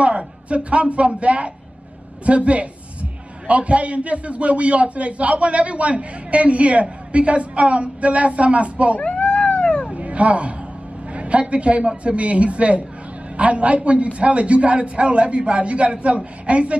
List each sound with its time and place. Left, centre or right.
0.0 s a man's voice: right
9.0 s cat: left
9.9 s a sound: right
11.1 s a woman's voice: right